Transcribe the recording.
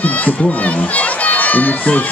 To play in this first.